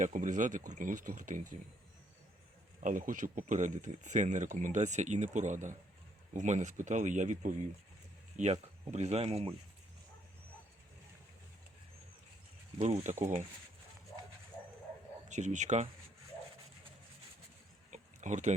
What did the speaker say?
Як обрізати крупнолисту гортензію. Але хочу попередити, це не рекомендація і не порада. В мене спитали, я відповів, як обрізаємо ми. Беру такого черв'ячка, гортензію.